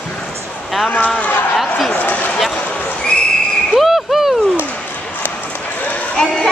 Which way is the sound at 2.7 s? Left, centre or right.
Left.